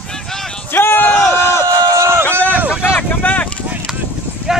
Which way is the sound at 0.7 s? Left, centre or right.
Left.